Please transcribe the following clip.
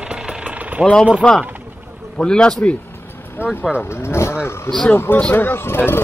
Όλα όμορφα. Πολύ λάσπη. Όχι πάρα πολύ, μια χαρά είναι. Εσύ όπου είσαι;